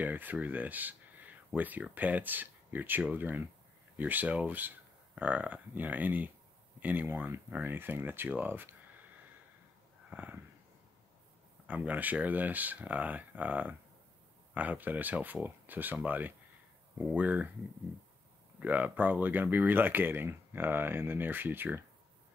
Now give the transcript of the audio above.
Go through this with your pets, your children, yourselves, or you know, anyone or anything that you love. I'm going to share this. I hope that it's helpful to somebody. We're probably going to be relocating in the near future.